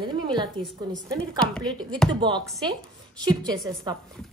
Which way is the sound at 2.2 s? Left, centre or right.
Centre.